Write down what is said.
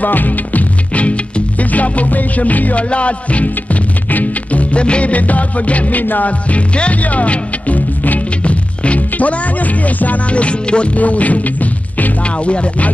If separation be your lot, then baby don't forget me not. Tell ya. Turn on your station and listen good music. Now we are the